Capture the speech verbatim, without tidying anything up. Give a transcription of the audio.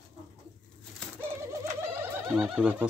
اهو كده.